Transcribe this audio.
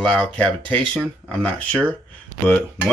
Allow cavitation, I'm not sure, but